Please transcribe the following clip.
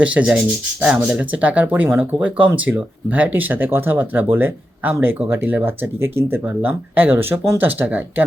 উদ্দেশ্যে যাইনি, তাই আমাদের কাছে টাকার পরিমাণও খুবই কম ছিল। ভাইয়াটির সাথে কথাবার্তা বলে আমরা এই ককাটিলের বাচ্চাটিকে কিনতে পারলাম 1150 টাকায়। কেন?